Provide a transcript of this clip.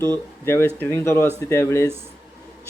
तो ज्यावेळेस ट्रेनिंग चालू असते त्यावेळेस.